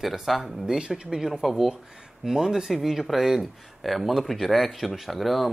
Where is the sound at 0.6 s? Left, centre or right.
Right.